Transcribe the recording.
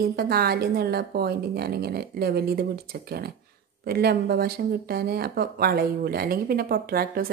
ഇപ്പം 4 എന്നുള്ള പോയിന്റ് ഞാനിങ്ങനെ ലെവൽ ചെയ്ത് പിടിച്ചൊക്കെയാണ്. ഇപ്പോൾ ഒരു ലംബവശം കിട്ടാൻ അപ്പോൾ വളയൂല, അല്ലെങ്കിൽ പിന്നെ പ്രൊട്രാക്ടർ.